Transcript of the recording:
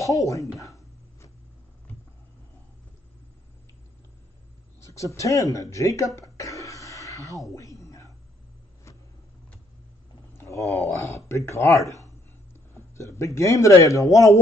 Pauling. 6 of 10, Jacob Cowing. Oh, wow, big card. It's a big game today. And a 101.